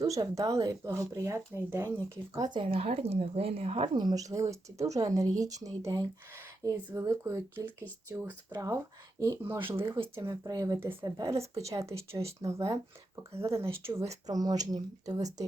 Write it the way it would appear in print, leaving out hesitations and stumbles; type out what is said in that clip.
Дуже вдалий, благоприятний день, який вказує на гарні новини, гарні можливості, дуже енергічний день із великою кількістю справ і можливостями проявити себе, розпочати щось нове, показати, на що ви спроможні, довести.